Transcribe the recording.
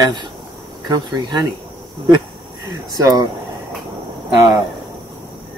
Have comfrey honey. So.